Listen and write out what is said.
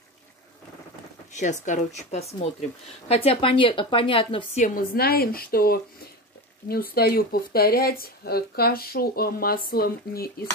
Сейчас, короче, посмотрим. Хотя, понятно, все мы знаем, что, не устаю повторять, кашу маслом не